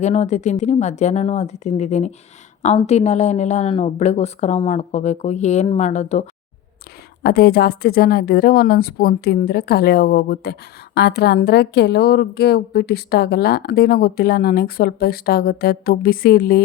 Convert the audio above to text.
ಅದೇ ತಿಂತೀನಿ, ಮಧ್ಯಾಹ್ನನೂ ಅದೇ ತಿಂದಿದ್ದೀನಿ. ಅವ್ನು ತಿನ್ನಲ್ಲ ಏನಿಲ್ಲ, ನಾನು ಒಬ್ಬಳಿಗೋಸ್ಕರ ಮಾಡ್ಕೋಬೇಕು, ಏನು ಮಾಡೋದು? ಅದೇ ಜಾಸ್ತಿ ಜನ ಇದ್ದಿದ್ದರೆ ಒಂದೊಂದು ಸ್ಪೂನ್ ತಿಂದರೆ ಖಾಲಿ ಆಗೋಗುತ್ತೆ. ಆ ಥರ ಅಂದರೆ ಕೆಲವ್ರಿಗೆ ಉಪ್ಪಿಟ್ಟು ಇಷ್ಟ ಆಗೋಲ್ಲ, ಅದೇನೋ ಗೊತ್ತಿಲ್ಲ, ನನಗೆ ಸ್ವಲ್ಪ ಇಷ್ಟ ಆಗುತ್ತೆ. ಅದು ಬಿಸಿಲಿ.